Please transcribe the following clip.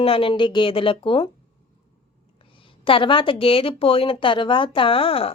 గేదెలకు. తర్వాత గేదె పోయిన తర్వాత.